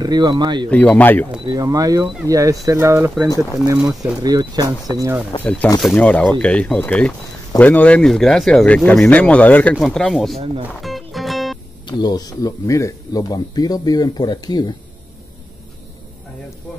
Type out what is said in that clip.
Río Amayo. Río Amayo. El río Amayo, y a este lado del frente tenemos el río Chanseñora. El Chanseñora, ok, ok. Bueno, Denis, gracias. Caminemos a ver qué encontramos. Bueno. Mire, los vampiros viven por aquí, ¿ve?